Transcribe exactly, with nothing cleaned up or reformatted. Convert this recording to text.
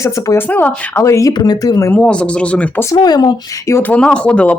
Це пояснила, але її примітивний мозок зрозумів по-своєму. І от вона ходила.